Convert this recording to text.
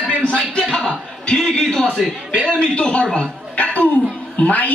প্রেম সাইতে খাবা, ঠিকই তো আছে, প্রেমই তো হরবা। কাকু মাই।